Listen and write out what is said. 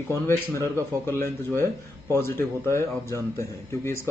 convex mirror का focal length जो है पॉजिटिव होता है, आप जानते हैं, क्योंकि इसका